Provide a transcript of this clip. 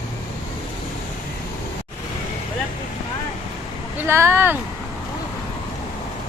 Wala Christmas. Okay lang.